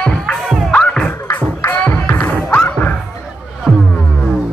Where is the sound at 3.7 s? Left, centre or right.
Centre.